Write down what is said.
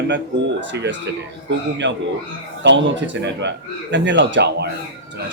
ံပါတ်9ကို serious ဖြစ်တယ်။9ခုမြောက်ကိုအကောင်းဆုံးဖြစ်ချင်တဲ့အတွက်2နှစ်လောက်ကြာသွားတယ်ကျွန်တော်။